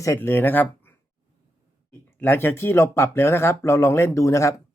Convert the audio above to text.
เสร็จเลยนะครับ หลังจากที่เราปรับแล้วนะครับ เราลองเล่นดูนะครับ